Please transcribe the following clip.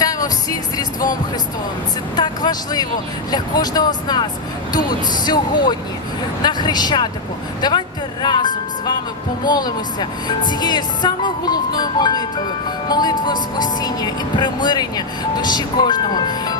Вітаємо всіх з Різдвом Христовим. Це так важливо для кожного з нас тут, сьогодні, на Хрещатику. Давайте разом з вами помолимося цією самою головною молитвою, молитвою спасіння і примирення душі кожного.